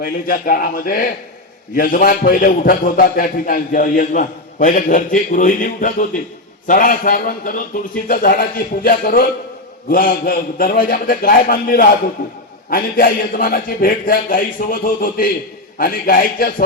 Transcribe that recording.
पहिलेच्या काळामध्ये यजमान पहिले उठत होता त्या ठिकाणी. यजमान पहिले घरची गृहिणी उठत होती, सडा सारवण करून तुळशीच्या झाडाची पूजा करून दरवाजामध्ये गाय बांधली राहत होती आणि त्या यजमानाची भेट त्या गायीसोबत होत होती आणि गायीच्या.